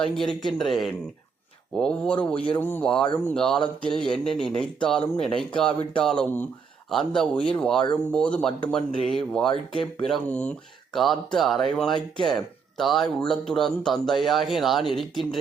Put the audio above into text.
தங்கியிருக்கின்றேன். ஒவ்வொரு உயிரும் வாழும் காலத்தில் என்னை நினைத்தாலும் நினைக்காவிட்டாலும் அந்த உயிர் வாழும்போது மட்டுமன்றி வாழ்க்கை பிறகும் காத்து அரவணைக்க தாய் உள்ளத்துடன் தந்தையாகி நான் இருக்கின்றேன்.